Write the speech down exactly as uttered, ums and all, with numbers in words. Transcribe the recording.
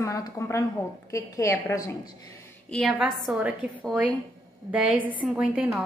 Semana eu tô comprando rolo, porque quebra, gente. E a vassoura que foi dez e cinquenta e nove.